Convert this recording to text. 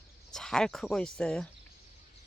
잘 크고 있어요.